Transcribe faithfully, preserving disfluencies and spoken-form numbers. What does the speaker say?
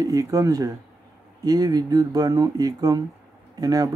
એકમ છે એ વિદ્યુત ભારનો એકમ એને આપણે.